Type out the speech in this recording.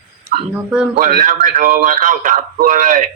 หนูเพิ่ม วันแล้วไม่โทรมาเข้าสามตัวเลย